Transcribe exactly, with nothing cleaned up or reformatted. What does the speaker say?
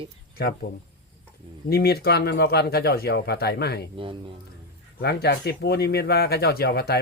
ครับผม นิมิตก่อนแมันบ่ก่อนเขาเจ้าสิเอาผ้าไตรมาให้ แม่นแม่น หลังจากที่ปู่นิมิตว่าเขาเจ้าสิเอาผ้าไตร